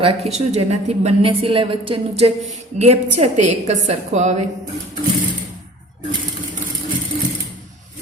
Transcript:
રાખીશું, જેનાથી બંને સિલાઈ વચ્ચેનું જે ગેપ છે તે એક જ સરખો આવે.